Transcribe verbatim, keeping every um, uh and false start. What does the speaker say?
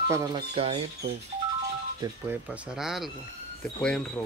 Para la calle, pues te puede pasar algo, te pueden robar.